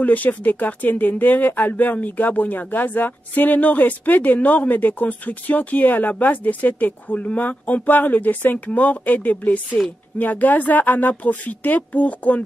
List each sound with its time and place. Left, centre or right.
0.0 s speech: left